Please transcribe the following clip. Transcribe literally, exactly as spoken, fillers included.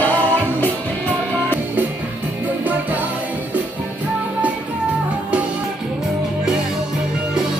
ด้วยหัวใจ